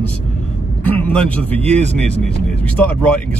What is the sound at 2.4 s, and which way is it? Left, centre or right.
Speech, centre.